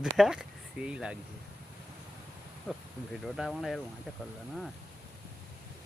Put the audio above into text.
দেখ। সেই লাগছে। ভিডিওটা আমার এর মজা করলো না।